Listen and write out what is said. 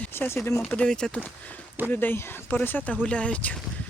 Зараз йдемо подивитися, тут у людей поросята гуляють.